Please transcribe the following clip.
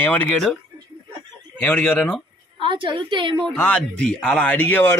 ఏమడిగాడు? ఏమడిగారు? చదివితే ఏమవుతుంది? అది అలా అడిగేవాడు.